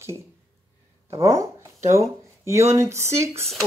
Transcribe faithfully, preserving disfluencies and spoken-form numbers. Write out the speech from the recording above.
Aqui, tá bom? Então, Unit six.